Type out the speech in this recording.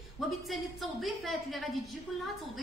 وبالتالي التوظيفات اللي غادي تجي كلها توظيف.